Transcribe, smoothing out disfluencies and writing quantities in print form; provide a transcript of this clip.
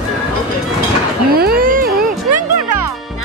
何これだ。